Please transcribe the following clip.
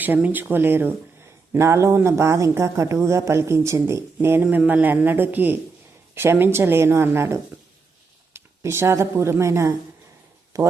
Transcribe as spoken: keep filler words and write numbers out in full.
క్షమించుకోలేరు. నాలో ఉన్న బాధ ఇంకా కటువుగా పలికించింది. నేను మిమ్మల్ని ఎన్నటికీ క్షమించలేను అన్నాడు. విషాదపూరితమైన.